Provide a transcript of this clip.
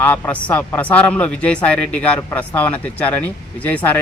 ఆ ప్రసారంలో విజయసాయిరెడ్డి గారు ప్రస్తావన తెచ్చారని, విజయసాయి.